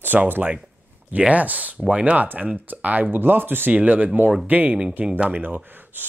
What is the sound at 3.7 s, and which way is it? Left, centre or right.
Speech, right.